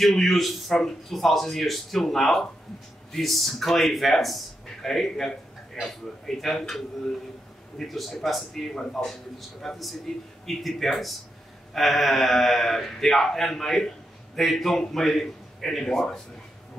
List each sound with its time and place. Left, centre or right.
0.0 s speech: centre